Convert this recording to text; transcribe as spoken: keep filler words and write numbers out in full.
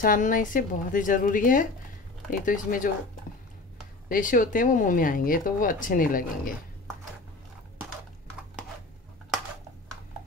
छानना इसे बहुत ही ज़रूरी है, नहीं तो इसमें जो रेशे होते हैं वो मुंह में आएंगे तो वो अच्छे नहीं लगेंगे।